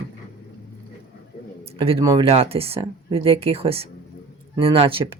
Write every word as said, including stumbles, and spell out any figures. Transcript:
Відмовлятися від якихось, неначе.